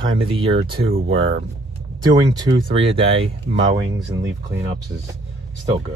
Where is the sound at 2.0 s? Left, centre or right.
Centre.